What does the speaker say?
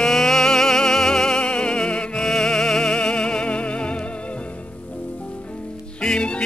Sin.